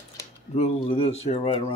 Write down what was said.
Drizzles of this here right around.